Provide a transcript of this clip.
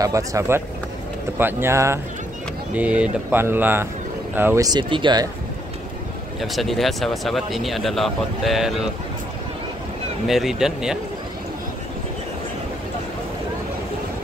Sahabat-sahabat, tepatnya di depan WC 3 ya. Ya, bisa dilihat sahabat-sahabat, ini adalah Hotel Meriden ya.